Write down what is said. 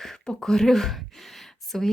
Покорив свої.